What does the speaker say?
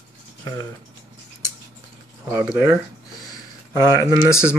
hog there. And then this is